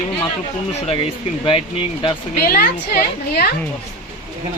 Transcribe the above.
মাত্র 1500 টাকা। Skin brightening, dark বেলা আছে ভাইয়া? এখানে।